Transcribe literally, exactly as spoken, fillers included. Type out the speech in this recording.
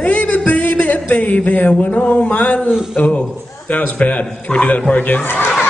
Baby, baby, baby, when all my... Oh, that was bad. Can we do that part again?